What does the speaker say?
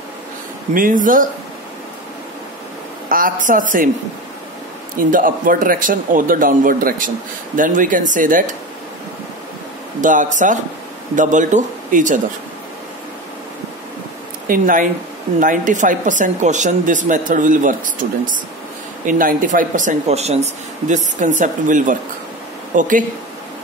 Means the arcs are same in the upward direction or the downward direction. Then we can say that the arcs are double to each other. In 95% question this method will work, students. In 95% questions this concept will work. Okay.